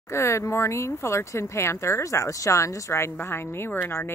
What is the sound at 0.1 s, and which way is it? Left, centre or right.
Speech, left.